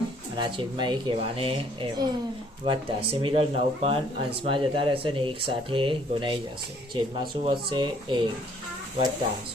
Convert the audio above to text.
અને આ છેદમાં એક એવા ને એવા, વત્તા સિમિલર નવ પણ અંશમાં જતા રહેશે ને એક સાથે ગુણાઈ જશે. છેદમાં શું વધશે? એક વત્તા.